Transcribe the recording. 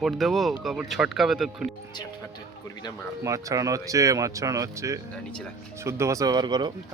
কাপড় দেবো, কাপড় ছটকাবে তক্ষুনি। ছটফট করবি না, মার। মাছ ছাড়ানো হচ্ছে, মাছ ছাড়ানো হচ্ছে। নিচে রাখ। শুদ্ধ ভাষা ব্যবহার করো।